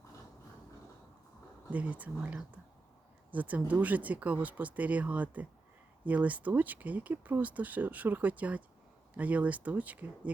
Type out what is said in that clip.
Дивіться, малята. За цим дуже цікаво спостерігати. Є листочки, які просто шурхотять, а є листочки,